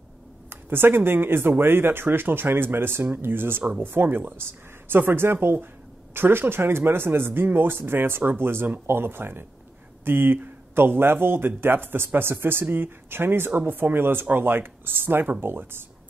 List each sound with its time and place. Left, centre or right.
0.5 s speech: right